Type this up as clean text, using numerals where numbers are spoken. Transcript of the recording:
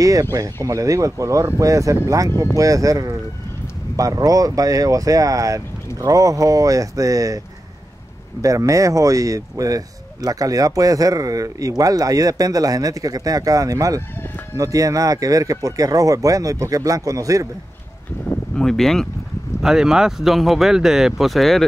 Y pues como le digo, el color puede ser blanco, puede ser barro, o sea, rojo, bermejo, y pues la calidad puede ser igual, ahí depende de la genética que tenga cada animal. No tiene nada que ver que porque es rojo es bueno y porque es blanco no sirve. Muy bien. Además, don Jovel, de poseer